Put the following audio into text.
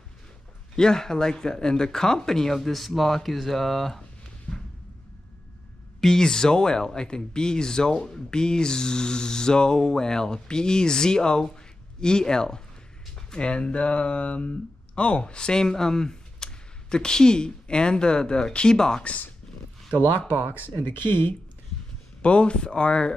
Yeah, I like that. And the company of this lock is Bezoel, I think. Bezoel. Bezoel. And oh, same, the key and the key box, the lock box and the key, both are